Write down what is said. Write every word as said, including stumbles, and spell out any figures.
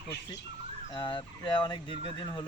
করছি। আহ, প্রায় অনেক দীর্ঘদিন হলো।